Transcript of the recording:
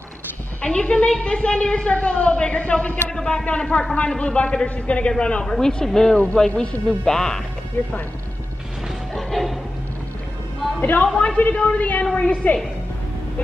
And you can make this end of your circle a little bigger. Sophie's got to go back down and park behind the blue bucket or she's going to get run over. We should move. We should move back. You're fine. I don't want you to go to the end where you're safe.